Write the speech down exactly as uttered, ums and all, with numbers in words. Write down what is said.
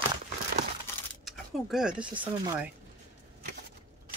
Oh, good. This is some of my